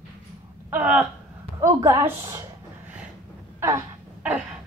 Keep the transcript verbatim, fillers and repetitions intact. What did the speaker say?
Uh, oh gosh. Uh, uh.